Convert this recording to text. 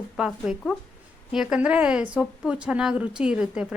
ಉಪ್ಪು ಹಾಕಬೇಕು, ಯಾಕಂದರೆ ಸೊಪ್ಪು ಚೆನ್ನಾಗಿ ರುಚಿ ಇರುತ್ತೆ.